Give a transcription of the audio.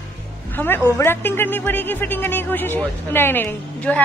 हमें over acting करनी पड़ेगी फिटिंग करने की कोशिश। नहीं नहीं नहीं, जो है।